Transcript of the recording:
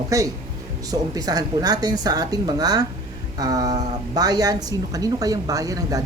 Okay, so umpisahan po natin sa ating mga bayan. Sino kanino kayang bayan ang